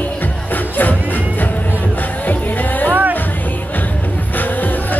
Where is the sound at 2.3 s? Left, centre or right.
Left.